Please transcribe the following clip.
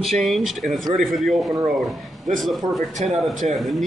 Changed, and it's ready for the open road. This is a perfect 10 out of 10. The